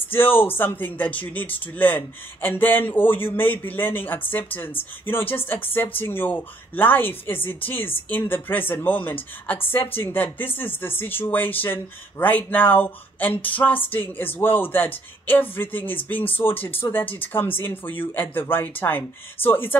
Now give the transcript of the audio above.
Still something that you need to learn. And then, or you may be learning acceptance, just accepting your life as it is in the present moment, accepting that this is the situation right now, and trusting as well that everything is being sorted so that it comes in for you at the right time. So it's